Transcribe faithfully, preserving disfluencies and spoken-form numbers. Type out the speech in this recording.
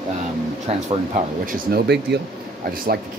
um, transferring power, which is no big deal. I just like to keep